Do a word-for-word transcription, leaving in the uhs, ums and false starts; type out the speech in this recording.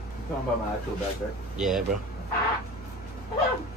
You talking about my actual back, right? Yeah, bro.